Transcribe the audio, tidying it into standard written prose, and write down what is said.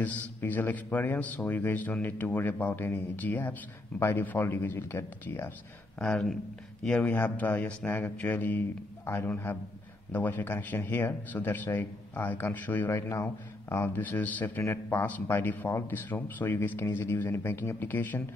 Pixel experience, so you guys don't need to worry about any G apps. By default you guys will get the G apps. And here we have the Yasnac. Actually I don't have the Wi-Fi connection here, so that's why I can't show you right now. This is safety net pass by default, this room, so you guys can easily use any banking application.